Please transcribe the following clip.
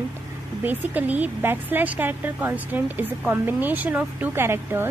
Basically, backslash character constant is a combination of two characters.